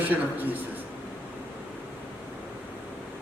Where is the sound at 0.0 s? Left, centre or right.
Right.